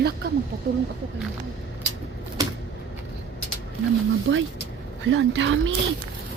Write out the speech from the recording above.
Hala ka, magpatulong ako kay Mahal. Hala mga bay. Hala, ang dami.